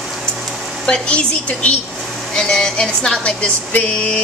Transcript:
But easy to eat, and it's not like this big.